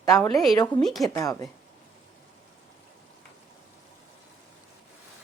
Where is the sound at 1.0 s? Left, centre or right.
Centre.